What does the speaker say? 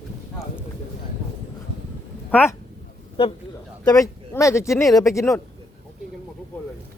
ฮะ จะไปแม่จะกินนี่หรือไปกินนู่น เขากินกันหมดทุกคนเลย